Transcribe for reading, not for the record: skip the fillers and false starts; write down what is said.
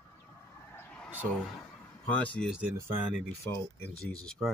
So Pontius didn't find any fault in Jesus Christ.